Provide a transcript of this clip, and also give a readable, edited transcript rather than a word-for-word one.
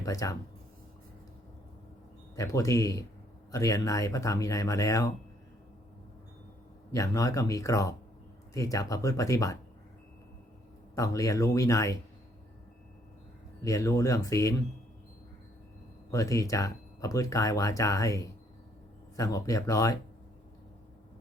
ประจำ แต่ผู้ที่เรียนในพระธรรมวินัยมาแล้ว อย่างน้อยก็มีกรอบที่จะประพฤติปฏิบัติ ต้องเรียนรู้วินัย เรียนรู้เรื่องศีล เพื่อที่จะประพฤติกายวาจาให้สงบเรียบร้อย